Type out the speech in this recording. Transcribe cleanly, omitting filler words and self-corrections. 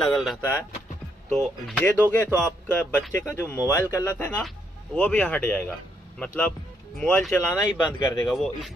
लगल रहता है। तो ये दोगे तो आपका बच्चे का जो मोबाइल का लत है ना वो भी हट जाएगा, मतलब मोबाइल चलाना ही बंद कर देगा वो।